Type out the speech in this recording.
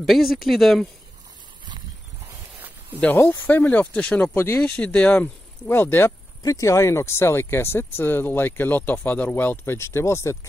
Basically, the whole family of the Chenopodiaceae, they are, well, they are pretty high in oxalic acid, like a lot of other wild vegetables that